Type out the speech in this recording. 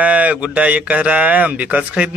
है। गुड्डा ये कह रहा है हम व्हीकल्स खरीदने।